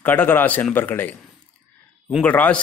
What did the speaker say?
கடகராசி அன்பர்களே, உங்கள் ராசி.